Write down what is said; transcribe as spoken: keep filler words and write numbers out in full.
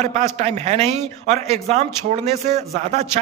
पास time है नहीं और एग्जाम छोड़ने से ज़्यादा अच्छा।